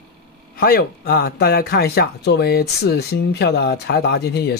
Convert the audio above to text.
还有啊，大家看一下，作为次新票的财达今天也。